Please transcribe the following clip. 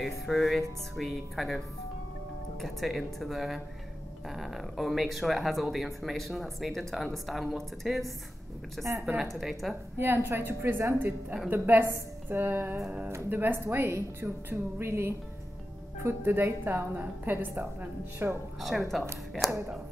Through it, we kind of get it into the, or make sure it has all the information that's needed to understand what it is, which is the metadata. Yeah, and try to present it at the best way to really put the data on a pedestal and show it off. Yeah. Show it off.